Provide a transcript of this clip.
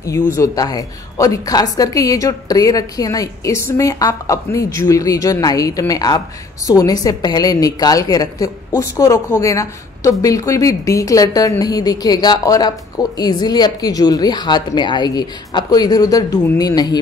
Use होता है। और ख़ास करके ये जो ट्रे रखी है ना, इसमें आप अपनी ज्वेलरी जो नाइट में आप सोने से पहले निकाल के रखते हो उसको रखोगे ना तो बिल्कुल भी डीक्लटर नहीं दिखेगा और आपको इजीली आपकी ज्वेलरी हाथ में आएगी, आपको इधर उधर ढूंढनी नहीं।